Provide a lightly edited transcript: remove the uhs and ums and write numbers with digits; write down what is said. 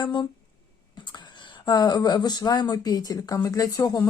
Вишиваємо петельками. Для цього ми